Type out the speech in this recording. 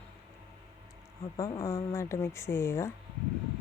അപ്പം നന്നായിട്ട് മിക്സ് ചെയ്യുക.